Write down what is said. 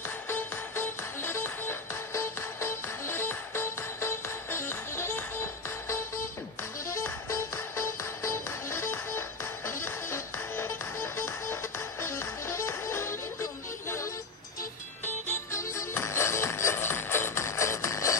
(no speech)